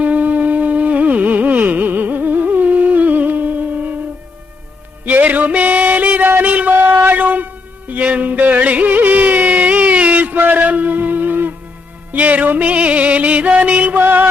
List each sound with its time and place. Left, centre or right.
0.0 s music: right
5.0 s music: right
6.7 s a sound: right
7.1 s music: right